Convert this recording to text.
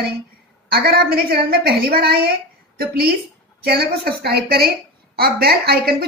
अगर आप मेरे चैनल में पहली बार आए हैं तो प्लीज चैनल को सब्सक्राइब करें और बेल आइकन को।